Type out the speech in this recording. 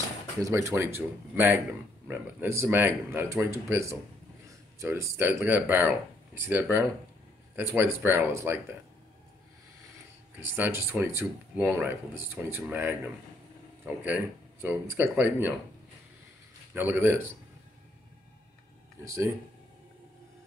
Here's my 22 Magnum, remember. This is a Magnum, not a 22 pistol. So look at that barrel. You see that barrel? That's why this barrel is like that. Because it's not just 22 long rifle, this is 22 Magnum. Okay? So it's got quite, you know. Now look at this. You see?